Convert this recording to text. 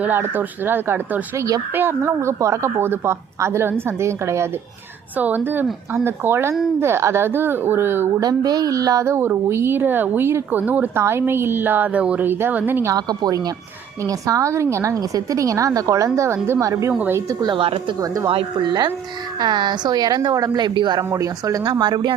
இல்லை அடுத்த வருஷத்துல, அதுக்கு அடுத்த வருஷத்துல, எப்போயா இருந்தாலும் உங்களுக்கு பிறக்க போகுதுப்பா, அதில் வந்து சந்தேகம் கிடையாது. ஸோ வந்து அந்த குழந்த, அதாவது ஒரு உடம்பே இல்லாத ஒரு உயிருக்கு வந்து ஒரு தாய்மை இல்லாத ஒரு இதை வந்து நீங்கள் ஆக்க போகிறீங்க. நீங்கள் சாகுறீங்கன்னா, நீங்கள் செத்துட்டீங்கன்னா அந்த குழந்த வந்து மறுபடியும் உங்கள் வயிற்றுக்குள்ளே வரத்துக்கு வந்து வாய்ப்பு இல்லை. ஸோ இறந்த உடம்புல எப்படி வர முடியும் சொல்லுங்கள்? மறுபடியும்.